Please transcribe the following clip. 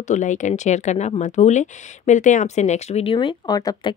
तो like and share करना मत भूलें। मिलते हैं आपसे नेक्स्ट वीडियो में, और तब तक।